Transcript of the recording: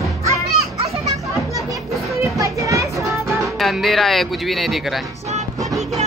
मतलब ये कुछ तो भी बज रहा है, सो अंधेरा है, कुछ भी नहीं दिख रहा है। सो आपको दिख रहा।